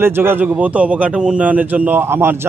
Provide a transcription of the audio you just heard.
যোগাযোগ ভৌত অবকাঠামো উন্নয়নের জন্য আমার।